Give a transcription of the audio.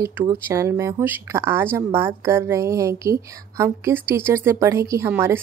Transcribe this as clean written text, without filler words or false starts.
YouTube channel. मैं हूं शिखा। आज हम बात कर रहे हैं कि हम किस टीचर से पढ़ें कि हमारे।